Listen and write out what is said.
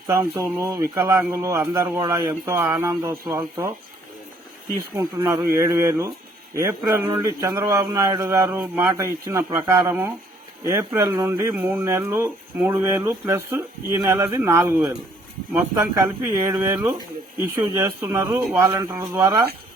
వితంతువులు, వికలాంగులు అందరు కూడా ఎంతో ఆనందోత్సవాలతో తీసుకుంటున్నారు 7,000. ఏప్రిల్ నుండి చంద్రబాబు నాయుడు గారు మాట ఇచ్చిన ప్రకారము ఏప్రిల్ నుండి 3 నెలలు 3,000 ప్లస్ ఈ నెలది 4,000, మొత్తం కలిపి 7,000 ఇష్యూ చేస్తున్నారు వాలంటీర్ల ద్వారా.